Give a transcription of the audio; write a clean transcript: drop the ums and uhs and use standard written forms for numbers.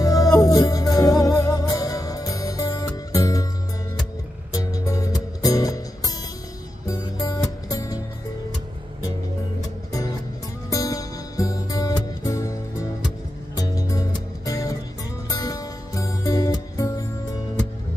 Don't you know?